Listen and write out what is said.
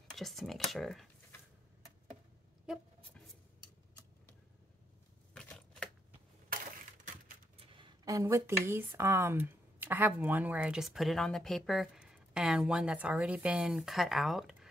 Just to make sure. Yep. And with these, I have one where I just put it on the paper and one that's already been cut out.